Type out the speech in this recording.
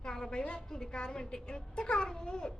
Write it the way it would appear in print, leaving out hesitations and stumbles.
చాలా భయం వేస్తుంది కారం అంటే. ఎంత కారము.